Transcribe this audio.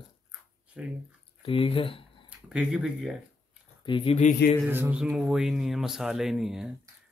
सही है। ठीक है। फीकी फीकी है। फीकी फीकी है, उसमें वही नहीं है, मसाले ही नहीं है।